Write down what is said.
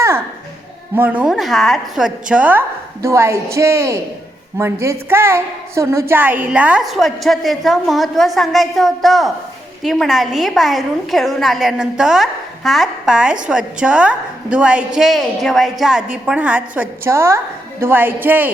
म्हणून हात स्वच्छ धुवायचे. म्हणजेच काय, सोनूच्या आईला स्वच्छतेचं महत्त्व सांगायचं होतं. ती म्हणाली, बाहेरून खेळून आल्यानंतर हात पाय स्वच्छ धुवायचे, जेवायच्या आधी पण हात स्वच्छ धुवायचे.